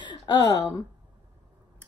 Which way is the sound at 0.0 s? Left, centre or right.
Left.